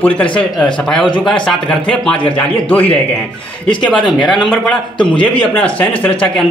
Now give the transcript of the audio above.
पूरी तरह से सफाया हो चुका है। 7 घर थे, 5 घर जा लिए, 2 ही रह गए हैं। इसके बाद में मेरा नंबर पड़ा तो मुझे भी अपना सैन्य सुरक्षा के अंदर।